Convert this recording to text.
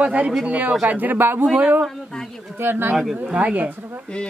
पछाडि फेरि ल्यायो कान्छी बाबु भयो। भागे।